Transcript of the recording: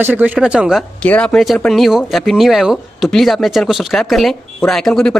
Request करना चाहूँगा कि अगर आप मेरे चैनल पर न्यू हो या फिर न्यू आए हो तो प्लीज़ आप मेरे चैनल को सब्सक्राइब कर लें और आइकन को भी।